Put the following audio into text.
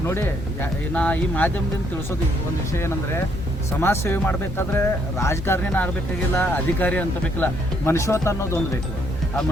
ನೋಡಿ, ನಾ ಈ ಮಾಧ್ಯಮದಿಂದ ತಿಳಿಸೋದು ಒಂದು ವಿಷಯ ಏನಂದರೆ, ಸಮಾಜ ಸೇವೆ ಮಾಡಬೇಕಾದ್ರೆ ರಾಜಕಾರಣಿನ ಆಗಬೇಕಾಗಿಲ್ಲ, ಅಧಿಕಾರಿ ಅಂತ ಬೇಕಿಲ್ಲ, ಮನುಷ್ಯತ್ವ ಅನ್ನೋದು ಒಂದು ಬೇಕು. ಆ.